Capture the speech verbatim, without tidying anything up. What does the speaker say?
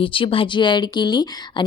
ची भाजी ॲड केली आणि.